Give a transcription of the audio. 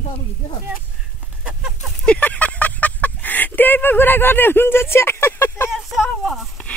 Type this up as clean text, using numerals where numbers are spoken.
त्यही पो कुरा गर्दै हुनुहुन्छ छ्या।